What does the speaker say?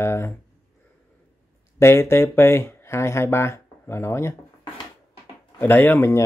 TTP 223 là nó nhé. Ở đấy mình.